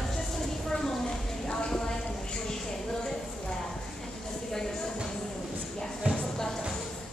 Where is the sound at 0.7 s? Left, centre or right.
Centre.